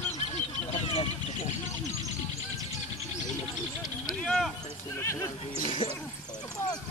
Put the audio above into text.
Ahí lo puso. No sé si lo pongo al.